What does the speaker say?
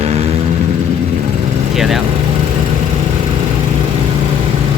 เคลียร์แล้ว